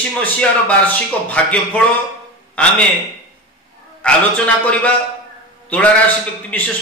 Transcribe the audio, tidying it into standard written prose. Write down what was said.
ମସିହାର ବାର୍ଷିକ ଭାଗ୍ୟଫଳ ଆମେ ଆଲୋଚନା କରିବା। ତୁଳା ରାଶି ବ୍ୟକ୍ତି ବିଶେଷ।